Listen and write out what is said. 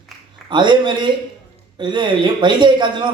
அதேமாதிரி இது வைதேகி காஞ்சனம்.